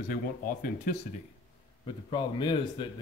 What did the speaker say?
They want authenticity. But the problem is that